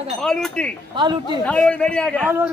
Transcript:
பாலூட்டி பாலூட்டி நாளோடு மேனியாக. நாளோடு.